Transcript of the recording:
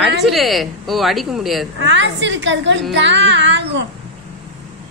அடிச்சிரு. ஓ, அடிக்க முடியாது. ஆசை இருக்கு, அது கூட ஆகும்.